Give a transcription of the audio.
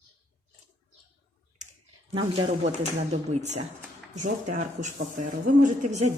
Нам для роботи знадобиться жовтий аркуш паперу. Ви можете взяти